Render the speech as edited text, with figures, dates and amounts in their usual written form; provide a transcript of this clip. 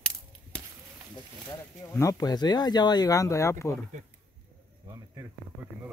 No, pues eso ya va llegando allá por... Se va a meter, después que no.